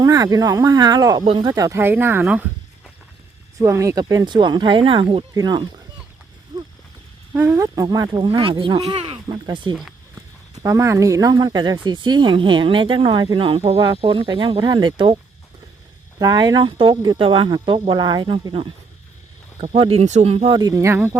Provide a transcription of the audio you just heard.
หน้าพี่น้องมาหาเลาะเบิงเขาเจ้าไถนาเนาะ ช่วงนี้ก็เป็นช่วงไถนาหุดพี่น้อง ออกมาทงหน้าพี่น้องมันก็สิ ประมาณนี้เนาะมันก็จะสีแห้งๆแหน่จักหน่อยพี่น้องเพราะว่าฝนก็ยังบ่ทันได้ตก หลายเนาะตกอยู่แต่ว่าหากตกบ่หลายเนาะพี่น้อง ก็พอดินซุ่มพอดินหยังพอ